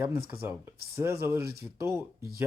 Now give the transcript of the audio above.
Я б не сказав би. Все залежить від того,